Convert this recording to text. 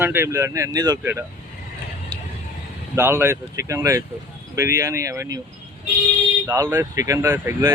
అంటే ఏం లేదండి, అన్నీ దొరుకుతాయి. Dal rice, chicken rice, biryani avenue, dal rice, chicken rice, egg rice.